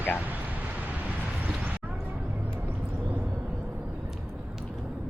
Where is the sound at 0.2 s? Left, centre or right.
Right.